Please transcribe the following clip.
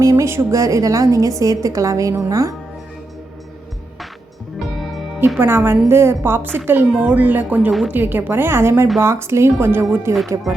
Sugar இதெல்லாம் நீங்கள் சேர்த்துக்கலாம் வேணும்னா. இப்போ நான் வந்து பாப்சிக்கல் மோல்டில் கொஞ்சம் ஊற்றி வைக்க போகிறேன். அதே மாதிரி பாக்ஸ்லேயும் கொஞ்சம் ஊற்றி வைக்க போகிறேன்.